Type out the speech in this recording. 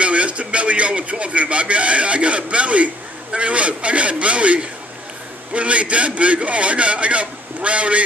Belly. That's the belly y'all were talking about. I mean, I got a belly. I mean, look, I got a belly, but it ain't that big. Oh, I got brown.